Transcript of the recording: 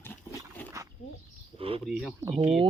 โอ้โหพอดีใช่ไหม โอ้โห